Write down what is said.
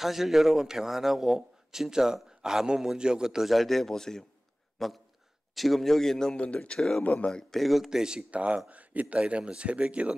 사실 여러분 평안하고 진짜 아무 문제 없고 더 잘 돼 보세요. 막 지금 여기 있는 분들 전부 막 100억대씩 다 있다 이러면 새벽기도.